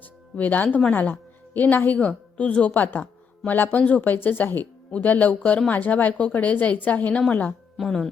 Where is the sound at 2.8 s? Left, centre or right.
Left.